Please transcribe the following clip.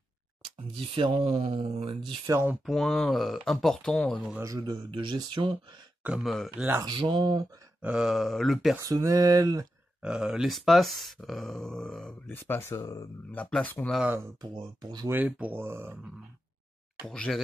différents points importants dans un jeu de gestion, comme l'argent, le personnel, l'espace, la place qu'on a pour jouer, pour gérer.